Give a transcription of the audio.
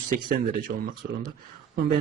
180 derece olmak zorunda. Ama ben